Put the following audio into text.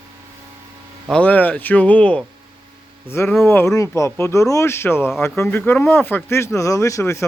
Але чого зернова група подорожчала, а комбікорма фактично залишилися.